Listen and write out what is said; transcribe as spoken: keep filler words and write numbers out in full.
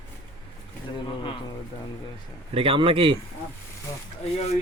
এটা কি আম নাকি?